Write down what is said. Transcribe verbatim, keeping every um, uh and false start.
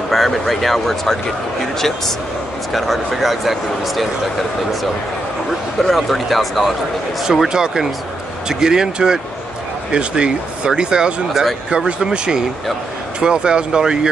Environment right now where it's hard to get computer chips, it's kind of hard to figure out exactly where we stand with that kind of thing. So we're but around thirty thousand dollars, I think. Is. So we're talking to get into it is the thirty thousand that That's right. covers the machine. Yep. twelve thousand dollars a year.